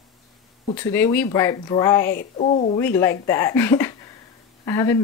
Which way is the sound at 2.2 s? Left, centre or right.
Left.